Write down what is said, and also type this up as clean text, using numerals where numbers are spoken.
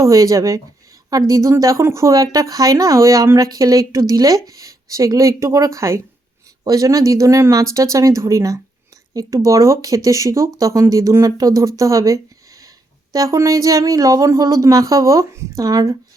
হয়ে যাবে। আর দিদুন তো এখন খুব একটা খায় না, ওই আমরা খেলে একটু দিলে সেগুলো একটু করে খাই। ওই জন্য দিদুনের মাছ টাছ আমি ধরি না, একটু বড় হোক, খেতে শিখুক, তখন দিদুনেরটাও ধরতে হবে। তো এখন এই যে আমি লবণ হলুদ মাখাবো আর।